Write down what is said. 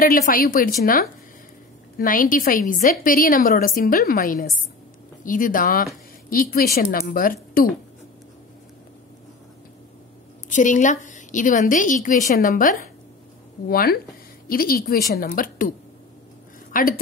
100ல 5 போயிடுச்சுன்னா 95z, பெரிய நம்பரோட சிம்பிள் மைனஸ். இதுதான் ஈக்குவேஷன் நம்பர் 2. சரிங்களா? இது வந்து ஈக்குவேஷன் நம்பர் 1, இது ஈக்குவேஷன் நம்பர் 2. அடுத்து.